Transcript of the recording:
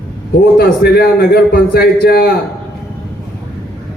होत असलेल्या नगरपंचायतच्या.